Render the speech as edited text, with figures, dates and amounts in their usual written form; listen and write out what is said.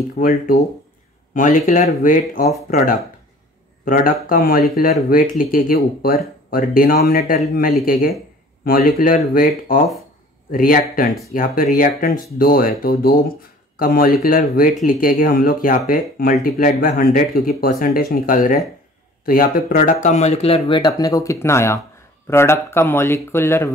Equal to molecular weight of product, product का molecular weight लिखेंगे ऊपर और डिनोमिनेटर में लिखेंगे molecular weight of reactants. यहाँ पे रिएक्टेंट्स दो है तो दो का मॉलिक्यूलर वेट लिखेंगे हम लोग यहाँ पे मल्टीप्लाइड बाय 100, क्योंकि परसेंटेज निकाल रहे हैं। तो यहाँ पे प्रोडक्ट का मॉलिक्यूलर वेट अपने को कितना आया, प्रोडक्ट का मॉलिक्यूलर।